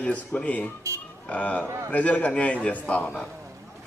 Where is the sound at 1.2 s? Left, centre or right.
Left.